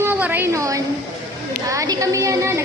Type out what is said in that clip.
Mga Waraynon. Adi kami yana,